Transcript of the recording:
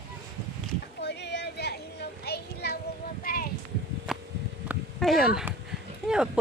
Ako na hinog ay hilaw mo pa eh. Ayun. Ayun.